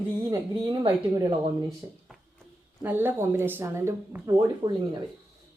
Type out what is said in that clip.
ഗ്രീനും വൈറ്റും കൂടിയുള്ള കോമ്പിനേഷൻ, നല്ല കോമ്പിനേഷനാണ്. എന്റെ ബോഡി ഫുൾ ഇങ്ങനെ വരും.